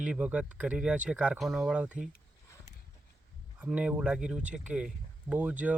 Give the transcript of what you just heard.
મિલીભગત કરી રહ્યા છે કારખાનાવાળાઓથી. અમને એવું લાગી રહ્યું છે કે બહુ જ.